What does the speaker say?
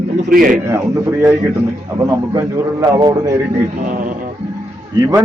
ഒന്ന് ഫ്രീ ആയി. ഒന്ന് ഫ്രീ ആയി കിട്ടുന്നു. അപ്പൊ നമുക്ക് 500 ലാഭം അവിടെ നേരിട്ട് കിട്ടി. ഇവൻ.